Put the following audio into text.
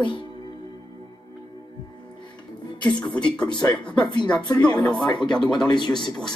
Oui. Qu'est-ce que vous dites, commissaire? Ma fille n'a absolument rien fait. Regarde-moi dans les yeux, c'est pour ça.